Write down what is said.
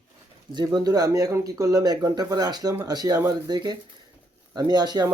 জি বন্ধুরা, আমি এখন কি করলাম, 1 ঘন্টা পরে আসলাম, আসি আমার দেখে আমি আসি আমার।